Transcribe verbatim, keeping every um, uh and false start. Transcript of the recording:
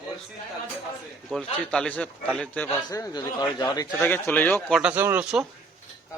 গলসি তালিসে তালিতে পাশে। যদি কারো যাওয়ার ইচ্ছা থাকে চলে যাও। কটার সময় রোড শো?